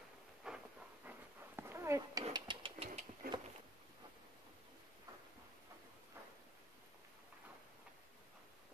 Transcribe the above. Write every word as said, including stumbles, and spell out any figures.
All right.